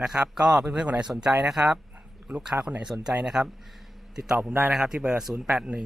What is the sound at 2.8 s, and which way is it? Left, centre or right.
Speech, centre.